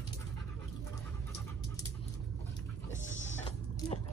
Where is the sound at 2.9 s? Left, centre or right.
Centre.